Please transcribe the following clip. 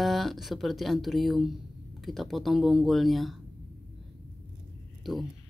Seperti anturium, kita potong bonggolnya tuh.